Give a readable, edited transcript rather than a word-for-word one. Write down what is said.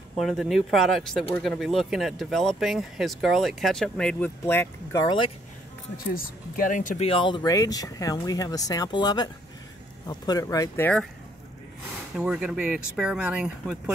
One of the new products that we're going to be looking at developing is garlic ketchup made with black garlic, which is getting to be all the rage, and we have a sample of it. I'll put it right there. And we're going to be experimenting with putting